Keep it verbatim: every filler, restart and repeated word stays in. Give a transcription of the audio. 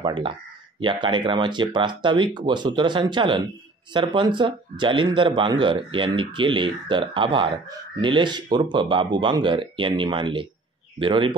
पडला. या कार्यक्रमाचे प्रास्ताविक व सूत्रसंचालन सरपंच जालिंदर बांगर यांनी केले, तर आभार निलेश उर्फ बाबू बांगर यांनी मानले. Bureau report.